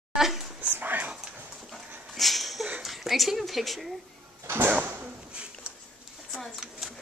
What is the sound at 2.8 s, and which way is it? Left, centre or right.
A woman's voice, centre.